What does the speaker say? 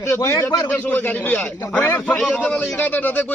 কয়েকবার গাড়ি লইয়া আয়। এই গাদাটাতে।